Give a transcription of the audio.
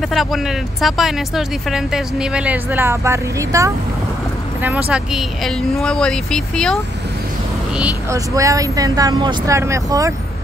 Empezar a poner chapa en estos diferentes niveles de la barriguita. Tenemos aquí el nuevo edificio y os voy a intentar mostrar mejor.